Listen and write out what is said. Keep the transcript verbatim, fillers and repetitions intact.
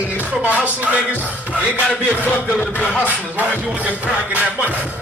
It's for my hustle niggas. You ain't gotta be a drug dealer to be a hustler as long as you on your grind, get that money.